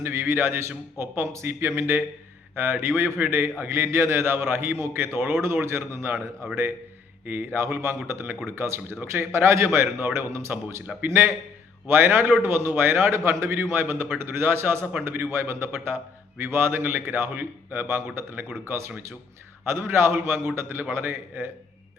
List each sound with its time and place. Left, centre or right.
0.0 s a man's voice: right
19.7 s a man's voice: right